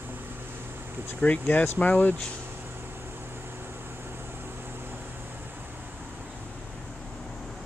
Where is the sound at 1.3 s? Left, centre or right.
Left.